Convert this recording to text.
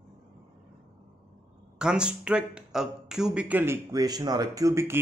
Construct a cubical equation or a cubic